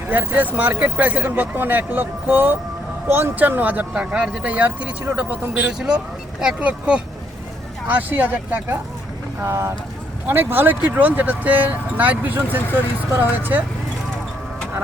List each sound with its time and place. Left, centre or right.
0.1 s speech: right
3.3 s speech: right
9.4 s speech: right
10.2 s speech: right